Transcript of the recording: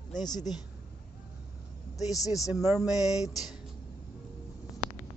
Ni sidi. This is a mermaid.